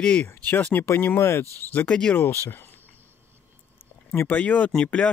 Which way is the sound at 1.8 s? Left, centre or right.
Centre.